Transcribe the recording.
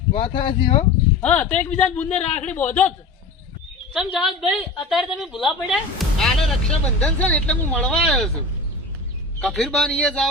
વાત હાચી હો. હા, તો એકબીજાને બુનને રાખડી બોધો જ. સમજાવ ભાઈ, અત્યારે તમે ભૂલા પડ્યા? કાલે રક્ષાબંધન છે ને, એટલે હું મળવા આવ્યો છું. કફીરબાન એ.